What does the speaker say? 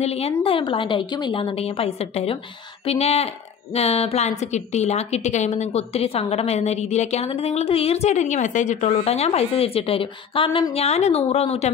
എന്തായാലും പ്ലാന്റ് അയക്കും, ഇല്ലാന്നുണ്ടെങ്കിൽ ഞാൻ പൈസ ഇട്ടുതരും. പിന്നെ പ്ലാന്റ്സ് കിട്ടിയില്ല, കിട്ടിക്കഴിയുമ്പോൾ നിങ്ങൾക്ക് ഒത്തിരി സങ്കടം വരുന്ന രീതിയിലൊക്കെയാണെന്നുണ്ടെങ്കിൽ നിങ്ങൾ തീർച്ചയായിട്ടും എനിക്ക് മെസ്സേജ് ഇട്ടോളൂ കേട്ടോ, ഞാൻ പൈസ തിരിച്ചിട്ട് തരും. കാരണം ഞാൻ 100 150.